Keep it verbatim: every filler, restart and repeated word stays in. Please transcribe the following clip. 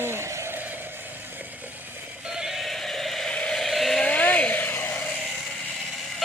เลย